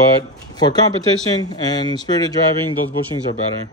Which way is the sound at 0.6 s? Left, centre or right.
Centre.